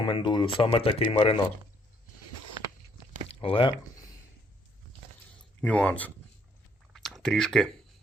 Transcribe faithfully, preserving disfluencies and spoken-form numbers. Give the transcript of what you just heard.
Рекомендую саме такий маринад. Але нюанс. Трішки.